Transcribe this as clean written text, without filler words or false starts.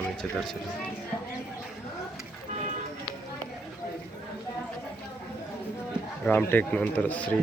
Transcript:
स्वामीचे दर्शन. रामटेक नंतर श्री.